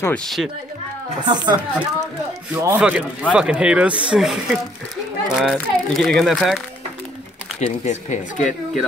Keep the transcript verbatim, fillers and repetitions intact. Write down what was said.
Oh shit. Fucking, fucking hate us. Alright, you get, you getting that pack? Getting that pack. Get, get.